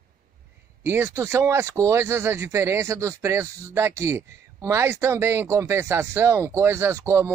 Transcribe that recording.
Isto são as coisas, a diferença dos preços daqui. Mas também, em compensação, coisas como